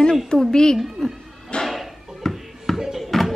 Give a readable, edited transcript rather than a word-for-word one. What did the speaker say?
Anong tubig?